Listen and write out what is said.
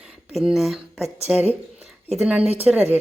പിന്നെ പച്ചരി, ഇത് ನಾನು നെച്ചോറരി.